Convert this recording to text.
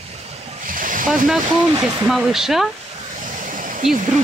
Познакомьтесь, малыша из